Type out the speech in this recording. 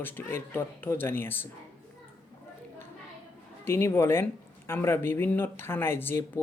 এ তথ্য জানিয়েছেন। তিনি বলেন, আমরা বিভিন্ন থানায় যে।